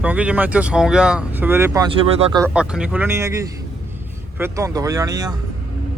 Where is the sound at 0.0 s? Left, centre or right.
Centre.